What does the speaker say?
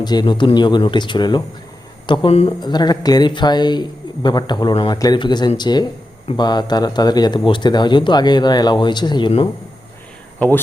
যে নতুন নিয়োগের নোটিশ চলে এলো, তখন তারা একটা ক্ল্যারিফাই ব্যাপারটা হলো না, মানে ক্ল্যারিফিকেশান চেয়ে বা তাদেরকে যাতে বসতে দেওয়া হয়, যেহেতু আগে তারা অ্যালাউ হয়েছে সেই জন্য। অবশ্যই।